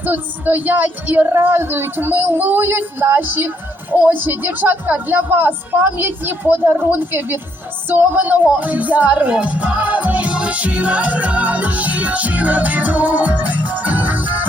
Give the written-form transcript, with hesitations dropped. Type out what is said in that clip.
Тут стоять і радують, милують наші очі. Дівчатка, для вас пам'ятні подарунки від Совиного Яру. Чи на радощі, чи на біду.